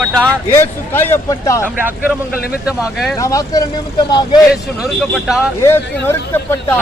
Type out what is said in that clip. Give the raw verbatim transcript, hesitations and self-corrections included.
பட்டார். இயேசு காயப்பட்டார். நம்முடைய அக்கிரமங்கள் நிமித்தமாக நாம் அக்கிரம நிமித்தமாக இயேசு நொறுக்கப்பட்டார். இயேசு நொறுக்கப்பட்டார்.